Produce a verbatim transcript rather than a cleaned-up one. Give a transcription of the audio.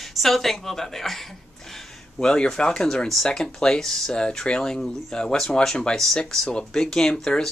So thankful that they are. Well, your Falcons are in second place, uh, trailing uh, Western Washington by six, so a big game Thursday.